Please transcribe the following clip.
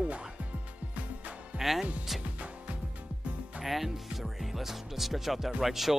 1 and 2 and 3. Let's stretch out that right shoulder.